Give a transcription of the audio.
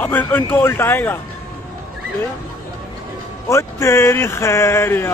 अब उनको उल्टाएगा। ओ तेरी खैर यार।